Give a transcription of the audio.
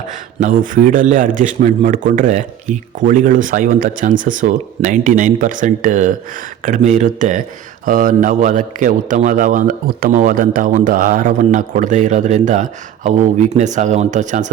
ನಾವು ಫೀಡಲ್ಲೇ ಅಡ್ಜಸ್ಟ್ಮೆಂಟ್ ಮಾಡಿಕೊಂಡ್ರೆ ಈ ಕೋಳಿಗಳು ಸಾಯುವಂಥ ಚಾನ್ಸಸ್ಸು 99% ಕಡಿಮೆ ಇರುತ್ತೆ. ನಾವು ಅದಕ್ಕೆ ಉತ್ತಮವಾದಂಥ ಒಂದು ಆಹಾರವನ್ನು ಕೊಡದೇ ಇರೋದ್ರಿಂದ ಅವು ವೀಕ್ನೆಸ್ ಆಗುವಂಥ ಚಾನ್ಸಸ್.